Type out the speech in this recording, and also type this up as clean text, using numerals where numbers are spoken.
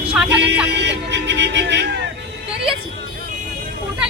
60,000 চাকরি দেবে। বেরিয়েছি। পোর্টাল।